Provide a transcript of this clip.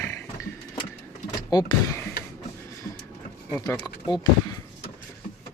Оп. Отак, оп.